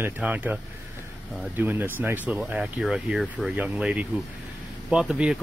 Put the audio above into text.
Minnetonka, doing this nice little Acura here for a young lady who bought the vehicle.